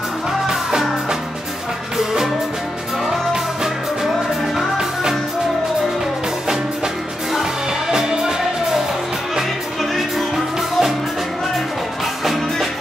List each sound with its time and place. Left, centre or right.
0.5 s music: centre
7.9 s music: centre
9.9 s music: centre